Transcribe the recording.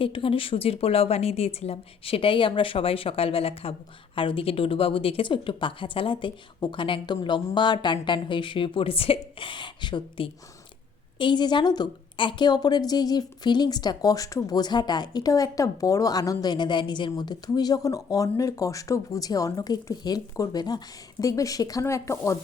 একটুখানি সুজির পোলাও বানিয়ে দিয়েছিলাম, সেটাই আমরা সবাই সকালবেলা খাবো। আর ওদিকে ডোডুবাবু দেখেছো একটু পাখা চালাতে ওখানে একদম লম্বা টান টান হয়ে শুয়ে পড়েছে। সত্যি এই যে জানো তো, একে অপরের যে ফিলিংসটা, কষ্ট বোঝাটা, এটাও একটা বড় আনন্দ এনে দেয় নিজের মধ্যে। তুমি যখন অন্যের কষ্ট বুঝে অন্যকে একটু হেল্প করবে না, দেখবে সেখানেও একটা।